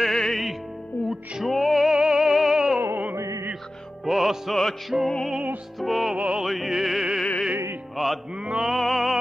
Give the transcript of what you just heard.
Ученых посочувствовал ей однажды.